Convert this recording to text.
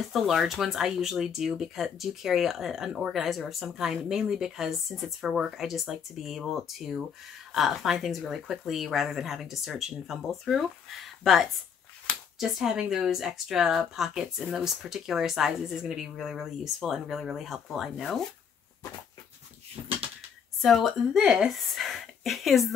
With the large ones, I usually do carry an organizer of some kind, mainly because since it's for work, I just like to be able to find things really quickly rather than having to search and fumble through. But just having those extra pockets in those particular sizes is going to be really, really useful and really, really helpful, I know. So this is the